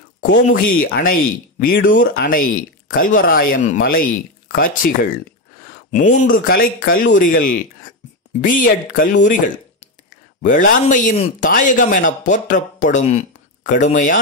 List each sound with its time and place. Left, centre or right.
0.3 s speech: left
10.4 s speech: left